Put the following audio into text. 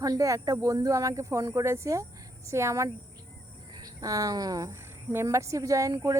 খণ্ডে একটা বন্ধু আমাকে ফোন করেছে, সে আমার মেম্বারশিপ জয়েন করে।